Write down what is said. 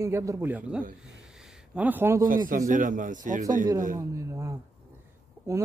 Gaplar bo'lyapti-da. Mana xonadonga Sotsam beraman, sotsam beraman deydi. Ha. Uni.